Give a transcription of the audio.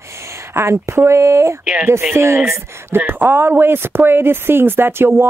And pray the things, always pray the things that you want.